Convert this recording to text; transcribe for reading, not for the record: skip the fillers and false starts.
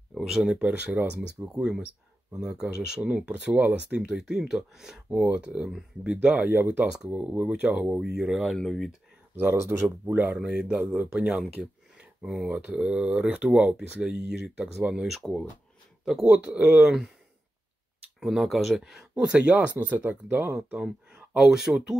Вже не перший раз ми спілкуємось. Вона каже, що, ну, працювала з тим-то і тим-то. От, біда, я витягував її реально від зараз дуже популярної панянки. От, рихтував після її так званої школи. Так от, вона каже, ну це ясно, це так, да, там. А ось отут.